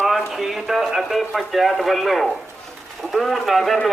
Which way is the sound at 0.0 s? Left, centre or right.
Centre.